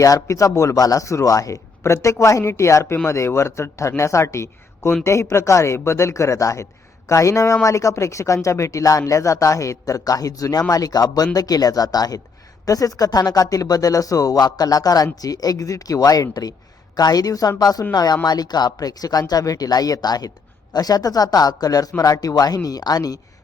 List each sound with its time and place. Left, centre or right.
0.0 s a man's voice: left